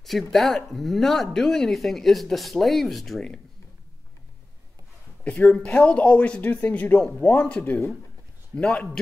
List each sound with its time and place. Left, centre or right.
0.0 s speech: centre
5.3 s speech: centre
5.7 s speech: centre